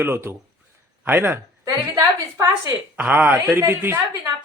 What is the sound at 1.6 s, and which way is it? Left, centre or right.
Speech, right.